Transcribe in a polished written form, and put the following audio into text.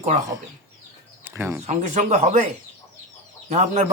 করা হবে। হ্যাঁ। সঙ্গে সঙ্গে হবে না আপনার।